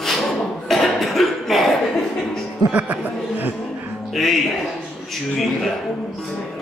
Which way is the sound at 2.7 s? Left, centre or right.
Right.